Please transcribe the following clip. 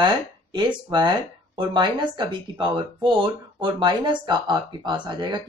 ए square और minus का b की पावर 4 और माइनस का आपके पास आ जाएगा।